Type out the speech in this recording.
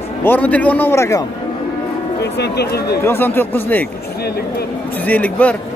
Bormi telefon nomer akam? 99lik. 99lik. 351. 351.